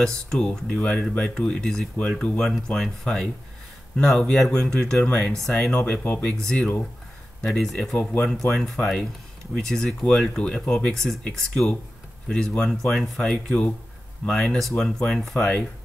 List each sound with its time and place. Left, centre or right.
0.0 s speech: centre
5.9 s speech: centre